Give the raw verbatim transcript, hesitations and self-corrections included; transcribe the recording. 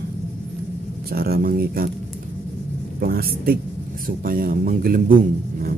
Cara mengikat plastik supaya menggelembung. Nah,